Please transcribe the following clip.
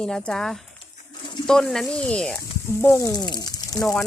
นะจ๊ะ ต้นนะนี่บ่ง หนอน